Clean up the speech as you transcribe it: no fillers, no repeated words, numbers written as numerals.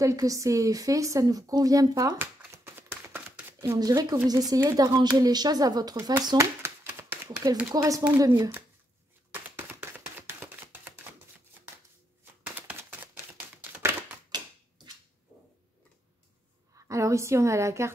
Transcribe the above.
Tel que c'est fait, ça ne vous convient pas. Et on dirait que vous essayez d'arranger les choses à votre façon pour qu'elles vous correspondent mieux. Alors ici, on a la carte.